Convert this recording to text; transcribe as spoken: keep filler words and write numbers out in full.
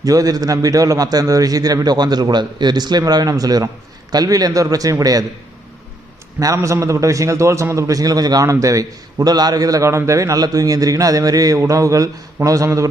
ஜோதிடத்தை நம்பிட்டோ இல்லை மற்ற எந்த ஒரு விஷயத்தையும் நம்பிட்டோ உட்காந்துருக்கக்கூடாது. இது டிஸ்க்ளைமராகவே நம்ம சொல்லிடுறோம். கல்வியில் எந்த ஒரு பிரச்சனையும் கிடையாது. நரம்பு சம்மந்தப்பட்ட விஷயங்கள், தோல் சம்மந்தப்பட்ட விஷயங்கள் கொஞ்சம் கவனம் தேவை. உடல் ஆரோக்கியத்தில் கவனம் தேவை. நல்லா தூங்கி எந்திரிக்கணும். அதே மாதிரி உணவுகள், உணவு சம்மந்தப்பட்ட.